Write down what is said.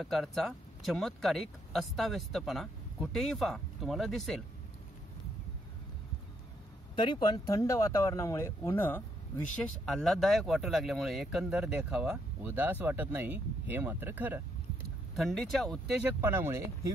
प्रकारचा चमत्कारिक अस्ताव्यस्तपणा कुठेही पहा तुम्हाला दिसेल. तरी पण थंड वातावरणामुळे उन्हं विशेष आल्हाददायक वाटू लागल्यामुळे एकंदर देखावा उदास वाटत नाही हे मात्र खरं. थंडीच्या उत्तेजकपणामुळे ही.